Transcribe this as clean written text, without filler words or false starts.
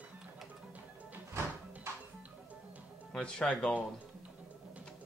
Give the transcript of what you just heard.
Let's try gold.